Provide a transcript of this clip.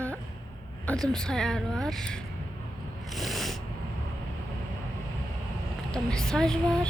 Adım sayar var. Burada mesaj var.